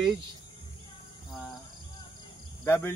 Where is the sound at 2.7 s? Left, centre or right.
Centre.